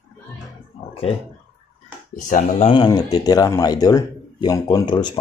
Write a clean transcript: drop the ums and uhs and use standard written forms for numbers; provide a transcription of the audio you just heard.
Okay. Isa na lang ang natitira mga idol, yung control.